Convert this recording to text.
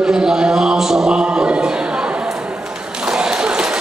Limehouse og Marco.